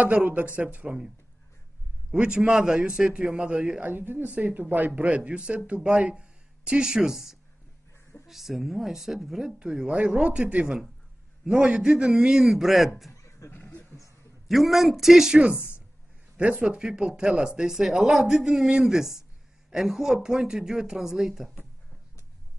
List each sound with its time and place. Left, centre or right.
0.0 s speech: right
2.1 s speech: centre
3.8 s speech: right; by 9.6 s centre
9.6 s speech: centre
13.1 s a sound: left
13.5 s a sound: left
14.5 s speech: centre
16.3 s speech: centre